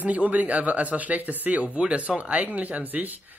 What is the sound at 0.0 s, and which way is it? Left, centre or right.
Speech, right.